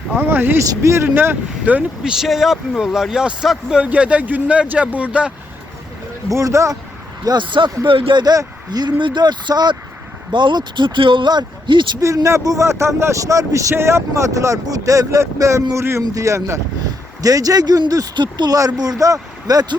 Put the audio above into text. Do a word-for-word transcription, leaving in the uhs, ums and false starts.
Ama hiçbirine dönüp bir şey yapmıyorlar. Yasak bölgede günlerce burada burada yasak bölgede yirmi dört saat balık tutuyorlar. Hiçbirine bu vatandaşlar bir şey yapmadılar. Bu devlet memuruyum diyenler. Gece gündüz tuttular burada ve tut-